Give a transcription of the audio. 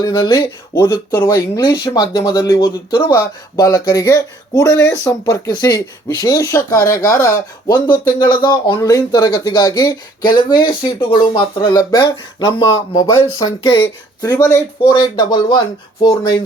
ಸಾಲಿನಲ್ಲಿ ಓದುತ್ತಿರುವ, ಇಂಗ್ಲೀಷ್ ಮಾಧ್ಯಮದಲ್ಲಿ ಓದುತ್ತಿರುವ ಬಾಲಕರಿಗೆ ಕೂಡಲೇ ಸಂಪರ್ಕಿಸಿ. ವಿಶೇಷ ಕಾರ್ಯಾಗಾರ, ಒಂದು ತಿಂಗಳದ ಆನ್ಲೈನ್ ತರಗತಿಗಾಗಿ ಕೆಲವೇ ಸೀಟುಗಳು ಮಾತ್ರ ಲಭ್ಯ. ನಮ್ಮ ಮೊಬೈಲ್ ಸಂಖ್ಯೆ 888481149.